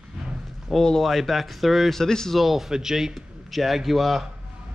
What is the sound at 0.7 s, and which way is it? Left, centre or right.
Speech, centre.